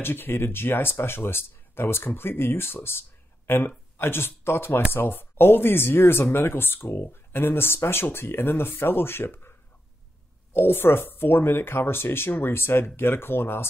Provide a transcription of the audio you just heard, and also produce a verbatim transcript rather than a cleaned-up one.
Educated G I specialist that was completely useless. And I just thought to myself, all these years of medical school, and then the specialty, and then the fellowship, all for a four minute conversation where you said, get a colonoscopy.